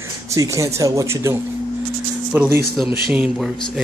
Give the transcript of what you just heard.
So you can't tell what you're doing. But at least the machine works.